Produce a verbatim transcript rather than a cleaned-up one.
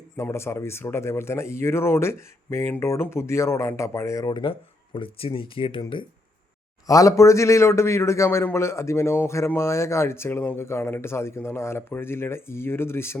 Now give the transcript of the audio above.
നമ്മുടെ service road. അതേപോലെ തന്നെ ഈ ഒരു റോഡ് മെയിൻ റോഡും പുതിയ റോഡാണ് കേട്ടോ. പഴയ റോഡിനെ പൊളിച്ച് നീക്കിയിട്ടുണ്ട്. ആലപ്പുഴ ജില്ലയിലോട്ട് വീടെടുക്കാൻ വരുമ്പോൾ അതിമനോഹരമായ കാഴ്ചകൾ നമുക്ക് കാണാനായിട്ട് സാധിക്കുന്നതാണ്. ആലപ്പുഴ ജില്ലയുടെ ഈ ഒരു ദൃശ്യം.